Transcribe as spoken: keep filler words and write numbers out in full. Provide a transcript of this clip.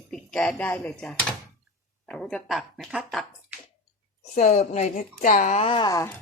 ปิดแก๊สได้เลยจ้ะ เราก็จะตักนะคะ ตัก เสิร์ฟหน่อยนะจ๊ะ